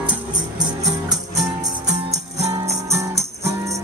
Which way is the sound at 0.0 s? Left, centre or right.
Centre.